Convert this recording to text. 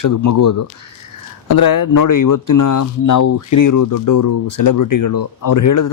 ಮಗು ಅದು. ಅಂದರೆ ನೋಡಿ, ಇವತ್ತಿನ ನಾವು ಹಿರಿಯರು, ದೊಡ್ಡವರು, ಸೆಲೆಬ್ರಿಟಿಗಳು ಅವ್ರು ಹೇಳಿದ್ರು.